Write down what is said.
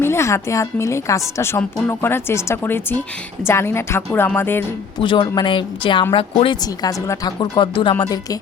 মিলে হাতে হাত মিলে কাজটা সম্পূর্ণ করার চেষ্টা করেছি। জানি না ঠাকুর আমাদের পুজোর মানে যে আমরা করেছি কাজগুলো, ঠাকুর কদ্দূর আমাদেরকে।